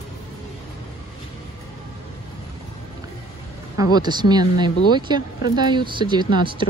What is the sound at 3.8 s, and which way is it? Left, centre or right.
Speech, centre.